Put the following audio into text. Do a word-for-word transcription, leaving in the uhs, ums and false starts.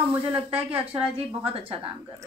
मुझे लगता है कि अक्षरा जी बहुत अच्छा काम कर रही है।